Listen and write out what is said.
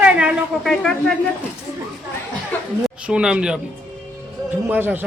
આ લોકો કઈ કરતા જ નથી. શું નામ છે આપનું? ધુમાસા.